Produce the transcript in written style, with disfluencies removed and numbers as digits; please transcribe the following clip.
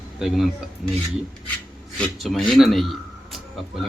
తగినంత నెయ్యి, స్వచ్ఛమైన నెయ్యి. తప్పలే.